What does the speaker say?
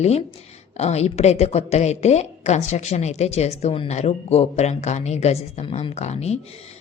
ఇప్పుడైతే కొత్తగా అయితే కన్స్ట్రక్షన్ అయితే చేస్తూ ఉన్నారు. గోపురం కానీ గజస్తంభం కానీ.